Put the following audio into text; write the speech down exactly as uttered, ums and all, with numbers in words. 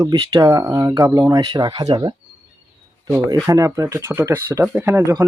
চব্বিশটা গাবলা অনায়াসে রাখা যাবে। তো এখানে আপনার একটা ছোট একটা সেট আপ, এখানে যখন।